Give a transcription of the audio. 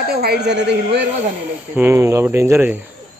ते व्हाईट झालं, ते हिरवं हिरवं झालेलं आहे ते. बाबा, डेंजर आहे.